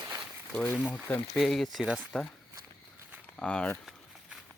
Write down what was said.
তো এই মুহূর্তে আমি পেয়ে গেছি রাস্তা। আর।